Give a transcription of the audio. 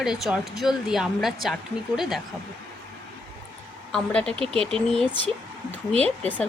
চটজলদি আমরা চাটনি করে দেখাবো। আমড়াটাকে কেটে নিয়েছি, ধুয়ে প্রেসার।